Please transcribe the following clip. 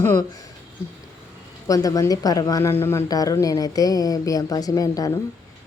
కొంతమంది పరమాన్నం అంటారు, నేనైతే బియ్యం పాయసమే అంటాను.